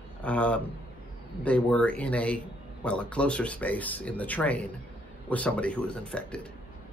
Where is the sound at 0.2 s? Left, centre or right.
Centre.